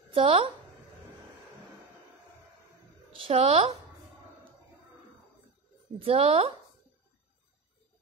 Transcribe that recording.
च, छ, ज.